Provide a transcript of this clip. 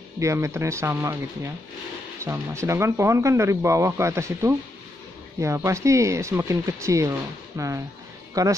Diameternya sama gitu ya. Sama. Sedangkan pohon kan dari bawah ke atas itu ya pasti semakin kecil. Nah, karena